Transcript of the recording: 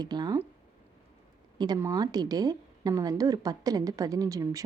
இதை மாற்றிட்டு நம்ம வந்து ஒரு 10லேருந்து 15 நிமிஷம்.